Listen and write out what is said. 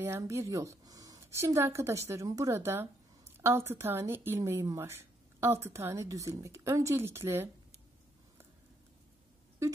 Bir yol. Şimdi arkadaşlarım burada 6 tane ilmeğim var. 6 tane düz ilmek. Öncelikle 3